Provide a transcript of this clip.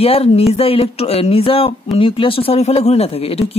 ইয়াৰ নিজা নিউক্লিয়াছটোৰ চাৰিওফালে ঘূৰি নাথাকে। এইটো কি?